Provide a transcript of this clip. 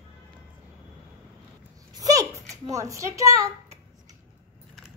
Sixth, monster truck.